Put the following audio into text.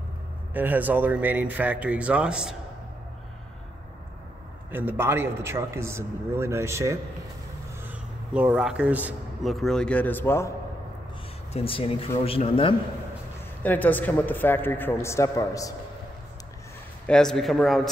It has all the remaining factory exhaust. And the body of the truck is in really nice shape. Lower rockers look really good as well. Didn't see any corrosion on them. And it does come with the factory chrome step bars. As we come around